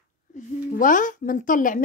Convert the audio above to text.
ومنطلع.